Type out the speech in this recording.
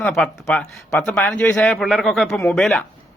10-15 വയസ്സായ പിള്ളേർക്കൊക്കെ ഇപ്പോൾ മൊബൈലാണ്.